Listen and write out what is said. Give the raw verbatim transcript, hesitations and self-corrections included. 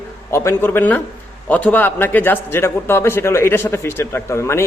Open করবেন না, অথবা আপনাকে জাস্ট যেটা করতে হবে সেটা হলো এটার সাথে ফিক্সড রাখতে হবে, মানে।